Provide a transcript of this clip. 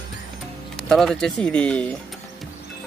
తర్వాత వచ్చేసి ఇది.